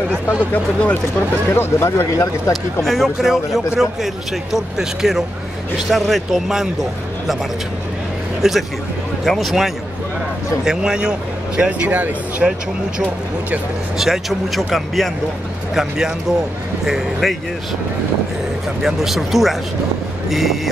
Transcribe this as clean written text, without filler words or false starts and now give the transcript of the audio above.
El respaldo que ha obtenido el sector pesquero de Mario Aguilar, que está aquí como Yo creo que el sector pesquero está retomando la marcha. Es decir, llevamos un año. Sí. En un año se ha hecho mucho cambiando leyes, cambiando estructuras, y